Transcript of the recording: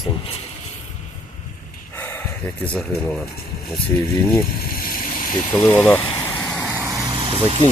Які загинули на цій війні. І коли вона закінчиться,